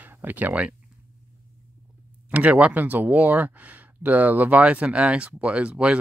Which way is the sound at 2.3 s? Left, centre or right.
Right.